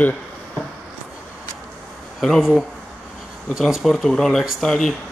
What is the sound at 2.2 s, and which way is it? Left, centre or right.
Speech, centre.